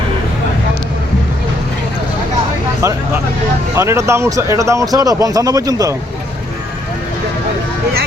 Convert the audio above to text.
আর এটার দাম উঠছে কত? 55 পর্যন্ত।